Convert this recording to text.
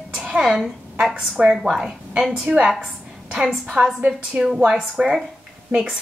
10x squared y. And 2x times positive 2y squared makes